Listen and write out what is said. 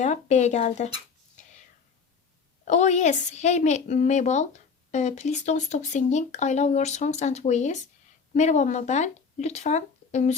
B geldi. Oh yes, hey Mabel, please don't stop singing. I love your songs and voice. Merhaba Mabel, lütfen.